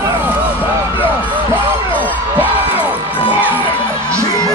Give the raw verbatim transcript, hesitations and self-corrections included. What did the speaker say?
Pablo, Pablo, Pablo.